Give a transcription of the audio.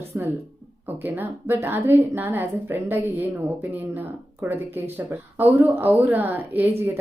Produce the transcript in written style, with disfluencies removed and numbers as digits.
Personal, ಓಕೆನಾ? But ಆದರೆ ನಾನು ಆ್ಯಸ್ ಎ ಫ್ರೆಂಡಾಗಿ ಏನು ಒಪಿನಿಯನ್ ಕೊಡೋದಕ್ಕೆ ಇಷ್ಟಪಟ್ಟು, ಅವರು ಅವರ ಏಜ್ಗೆ.